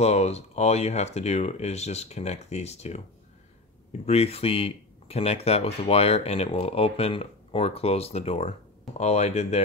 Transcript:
Close, all you have to do is just connect these two. You briefly connect that with the wire and it will open or close the door. All I did there.